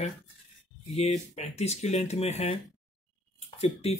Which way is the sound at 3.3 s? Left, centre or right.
Left.